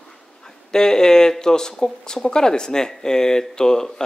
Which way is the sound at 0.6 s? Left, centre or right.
Centre.